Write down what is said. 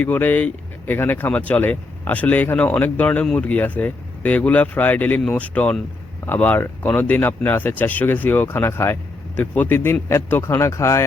করেই এখানে খামার চলে। আসলে এখানে অনেক ধরনের মুরগি আছে, তো এগুলা প্রায় ডেলি 9 টন, আবার কোনো দিন আপনার আছে 400 কেজিও খানা খায়। তো প্রতিদিন এত খানা খায়।